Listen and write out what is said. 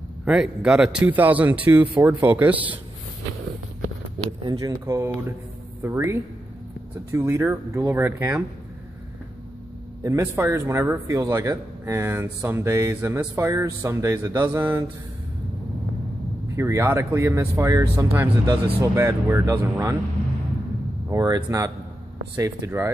All right, got a 2002 Ford Focus with engine code 3. It's a 2-liter dual overhead cam. It misfires whenever it feels like it, and some days it misfires, some days it doesn't. Periodically it misfires. Sometimes it does it so bad where it doesn't run or it's not safe to drive.